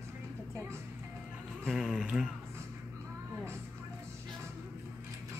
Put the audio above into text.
That's it. Mm-hmm. Yeah.